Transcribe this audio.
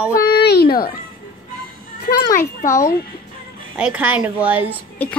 Fine. It's not my fault. It kind of was. It